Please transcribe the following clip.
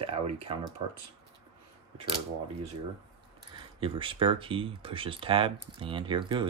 The Audi counterparts, which are a lot easier. You have your spare key, push this tab, and here it goes.